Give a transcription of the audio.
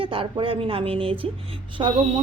তারপরে আমি নামিয়ে নিয়েছি। সর্বমোট।